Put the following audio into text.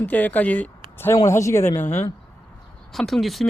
때까지 사용을 하시게 되면 환풍기 수명.